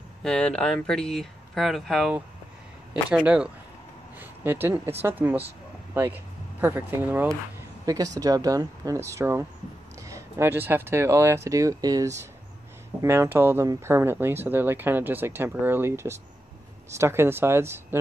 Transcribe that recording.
And I'm pretty proud of how it turned out. It's not the most, like, perfect thing in the world, but it gets the job done, and it's strong. All I have to do is mount all of them permanently, so they're like kind of just like temporarily just stuck in the sides. They're